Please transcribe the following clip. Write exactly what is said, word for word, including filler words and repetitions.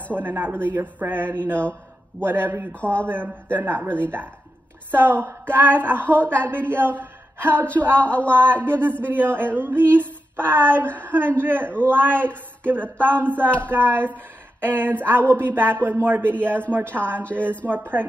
Asshole and they're not really your friend, you know, whatever you call them, they're not really that. So guys, I hope that video helped you out a lot. Give this video at least five hundred likes. Give it a thumbs up, guys. And I will be back with more videos, more challenges, more prank.